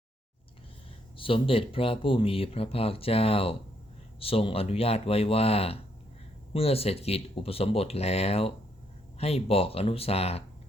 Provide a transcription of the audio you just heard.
สมเด็จพระผู้มีพระภาคเจ้า ทรงอนุญาตไว้ว่า เมื่อเสร็จกิจอุปสมบทแล้ว ให้บอกอนุศาสน์